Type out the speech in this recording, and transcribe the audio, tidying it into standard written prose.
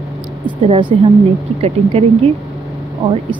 इस तरह से हम नेक की कटिंग करेंगे और इस